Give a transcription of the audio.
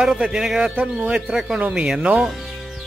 Se tiene que adaptar nuestra economía, no.